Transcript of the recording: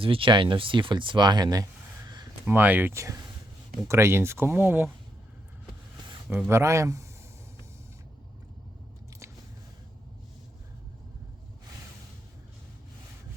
Звичайно, всі Volkswagen мають українську мову. Вибираємо.